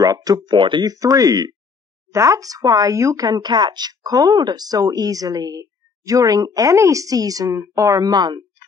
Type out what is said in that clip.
Drop to 43. That's why you can catch cold so easily during any season or month.